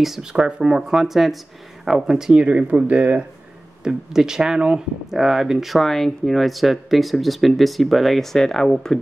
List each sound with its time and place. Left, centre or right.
0.0 s speech: centre
2.4 s speech: right
3.8 s speech: centre